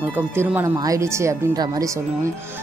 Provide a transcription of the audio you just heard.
திருமணம் ஆயிடுச்சு அப்படின்ற மாதிரி சொல்லுவோம்.